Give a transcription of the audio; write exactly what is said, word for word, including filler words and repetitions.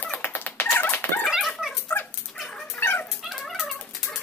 (no speech)